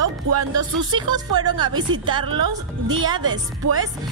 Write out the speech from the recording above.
Cuando sus hijos fueron a visitarlos día después,